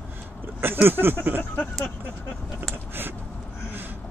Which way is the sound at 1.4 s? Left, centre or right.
Left.